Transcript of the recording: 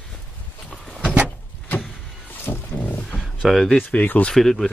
So this vehicle's fitted with